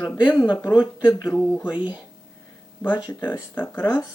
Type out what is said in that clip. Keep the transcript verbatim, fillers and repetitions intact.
Один напроти другої. Бачите, ось так раз.